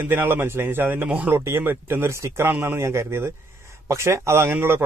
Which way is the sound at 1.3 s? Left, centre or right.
Right.